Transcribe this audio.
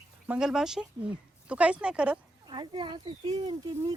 मंगल मावशी, तू काहीच नाही करत? आता ती म्हणते मी.